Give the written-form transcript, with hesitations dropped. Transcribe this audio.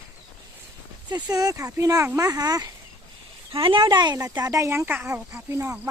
ซื่อๆค่ะพี่น้องมาหาแนวใดล่ะจะได้หยังก็เอาค่ะพี่น้อง